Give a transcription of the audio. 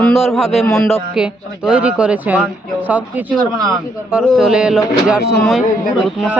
সুন্দরভাবে মণ্ডপকে তৈরি করেছেন। সবকিছু চলে এলো পূজার সময়। পুরোহিত মশাই।